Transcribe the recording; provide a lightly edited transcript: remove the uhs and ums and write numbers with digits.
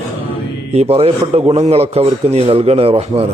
ഈ പറയപ്പെട്ട ഗുണങ്ങളൊക്കെ അവർക്ക് നീ നൽകണേ റഹ്മാനെ.